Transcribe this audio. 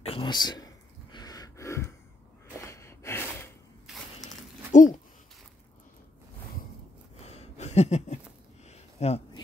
Krass. Oh! Ja.